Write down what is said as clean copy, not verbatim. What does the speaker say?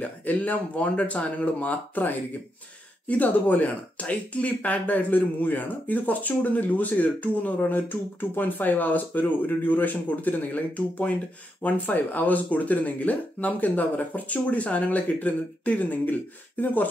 എല്ലാം വാണ്ടഡ് സാധനങ്ങൾ മാത്രമായിരിക്കും. ഇത് അതുപോലെയാണ്, ടൈറ്റ്ലി പാക്ഡ് ആയിട്ടുള്ള ഒരു മൂവിയാണ്. ഇത് കുറച്ചും കൂടി ഒന്ന് ലൂസ് ചെയ്ത് 2 എന്ന് പറയുന്നത് 2.5 hours ഒരു ഡ്യൂറേഷൻ കൊടുത്തിരുന്നെങ്കിൽ, അല്ലെങ്കിൽ 2.15 hours കൊടുത്തിരുന്നെങ്കിൽ നമുക്ക് എന്താ പറയുക, കുറച്ചും കൂടി സാധനങ്ങളൊക്കെ ഇട്ടിരുന്നെങ്കിൽ ഇതിന്.